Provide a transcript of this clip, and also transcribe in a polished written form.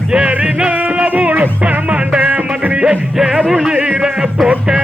ஏறி நல்ல முழுக்க மாண்ட மதுரி ஏ உயிர போக்க.